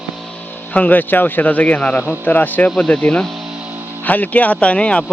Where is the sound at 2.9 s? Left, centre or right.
Left.